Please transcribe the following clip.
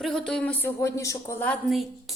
Приготуємо сьогодні шоколадний